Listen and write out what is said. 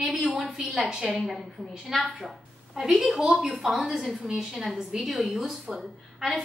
Maybe you won't feel like sharing that information after all. I really hope you found this information and this video useful. And if